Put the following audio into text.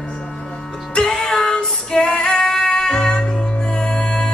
But they don't scare me now.